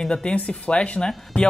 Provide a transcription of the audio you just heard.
Ainda tem esse flash, né? E